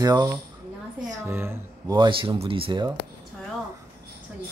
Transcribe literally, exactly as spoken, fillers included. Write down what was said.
안녕하세요. 안녕하세요. 예, 뭐 하시는 분이세요? 저요? 전.